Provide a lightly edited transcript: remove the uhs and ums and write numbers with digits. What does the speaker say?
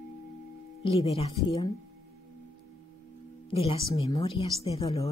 Liberación de las memorias de dolor.